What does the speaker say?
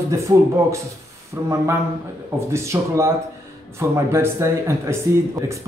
The full box from my mom of this chocolate for my birthday, and I see it.